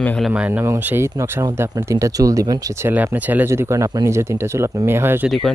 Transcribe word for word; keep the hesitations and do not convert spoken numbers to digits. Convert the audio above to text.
মেয়ে হলে মায়ের নাম, এবং সেই নকশার মধ্যে আপনার তিনটা চুল দিবেন। সে ছেলে, আপনি ছেলে যদি করেন আপনার নিজের তিনটা চুল, আপনি মেয়ে হয়ে যদি করেন।